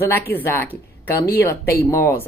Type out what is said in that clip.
Zanakizaki, Camila teimosa.